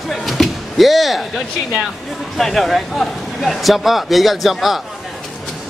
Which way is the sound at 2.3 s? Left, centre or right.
Centre.